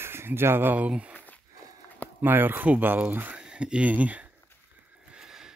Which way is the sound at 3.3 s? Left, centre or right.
Centre.